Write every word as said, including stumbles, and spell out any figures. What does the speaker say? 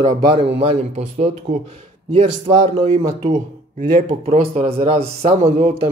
Barem u manjem postotku, jer stvarno ima tu lijepog prostora za rast samo od all time.